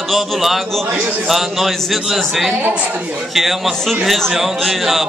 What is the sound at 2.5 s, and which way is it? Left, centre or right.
Speech, right.